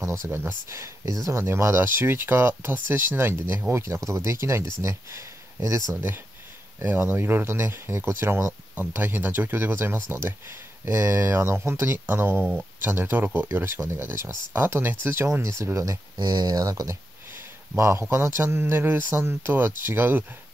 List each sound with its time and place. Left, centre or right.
0.0 s speech: right
5.9 s speech: right
16.2 s speech: right
17.3 s a sound: right
18.1 s speech: right